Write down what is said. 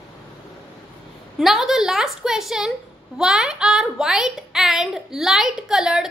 Now the last question, why are white and light colored